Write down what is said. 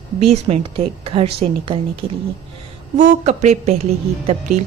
20 minute थे घर से निकलने के लिए। वो कपड़े पहले ही तब्दील।